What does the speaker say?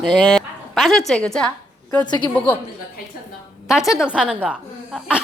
네. 빠졌지, 그죠? 그 저기 뭐고 달천동 사는 거.